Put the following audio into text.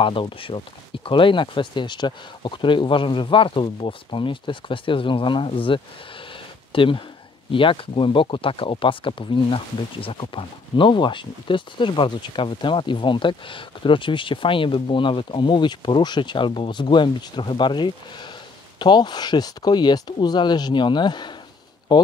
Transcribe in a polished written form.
Wpadał do środka. I kolejna kwestia jeszcze, o której uważam, że warto by było wspomnieć, to jest kwestia związana z tym, jak głęboko taka opaska powinna być zakopana. No właśnie, i to jest też bardzo ciekawy temat i wątek, który oczywiście fajnie by było nawet omówić, poruszyć albo zgłębić trochę bardziej. To wszystko jest uzależnione od